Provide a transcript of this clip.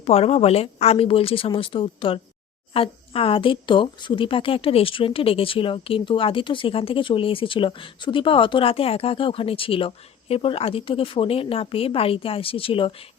পরমা বলে, আমি বলছি সমস্ত উত্তর। আদিত্য সুদীপাকে একটা রেস্টুরেন্টে ডেকেছিল, কিন্তু আদিত্য সেখান থেকে চলে এসেছিল। সুদীপা অত রাতে একা একা ওখানে ছিল। এরপর আদিত্যকে ফোনে না পেয়ে বাড়িতে এসেছিল।